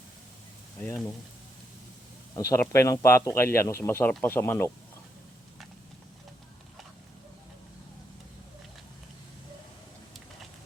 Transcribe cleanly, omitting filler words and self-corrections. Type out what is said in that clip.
Ayan oh. Ang sarap kayo ng pato kay Lian, masarap pa sa manok.